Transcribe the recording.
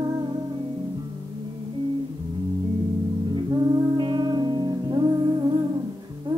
(no speech)